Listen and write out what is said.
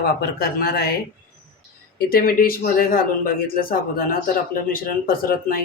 वापर करणार आहे. इथे मी डिशमध्ये घालून बघितलं साबुदाणा, तर आपलं मिश्रण पसरत नाही.